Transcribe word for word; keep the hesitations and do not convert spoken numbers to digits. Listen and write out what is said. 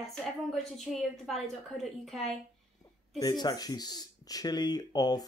So everyone go to chili of the valley dot co dot U K. This is it's actually chili of.